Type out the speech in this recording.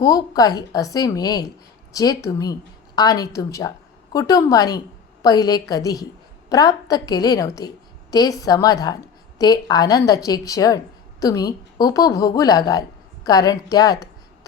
खूप काही असे मिळेल जे तुम्ही आणि तुमच्या कुटुंबाने पहिले कधीही प्राप्त केले नव्हते. ते समाधान, ते आनंदाचे क्षण तुम्ही उपभोगू लागाल, कारण त्यात.